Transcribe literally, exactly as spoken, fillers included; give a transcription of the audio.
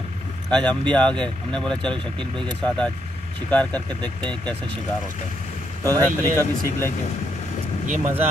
आज हम भी आ गए, हमने बोला चलो शकील भाई के साथ आज शिकार करके देखते हैं कैसे शिकार होता है, तो तरीका भी सीख लेंगे। ये मज़ा।